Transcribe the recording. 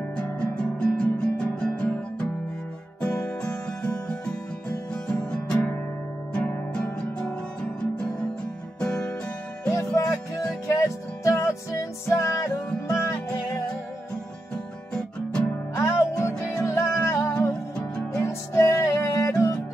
If I could catch the thoughts inside of my head, I would be alive instead of